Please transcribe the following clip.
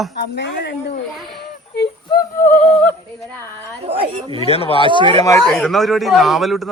ഇവിടെയാണ് വാശിപരമായിട്ട് ഇതെന്നാ പരിപാടി? നാവലോട്ട്.